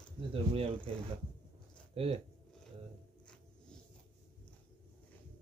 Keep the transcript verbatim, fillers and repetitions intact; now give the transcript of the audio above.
তোর মুড়ি আমি খেয়ে নিলাম, ঠিক আছে। হ্যাঁ।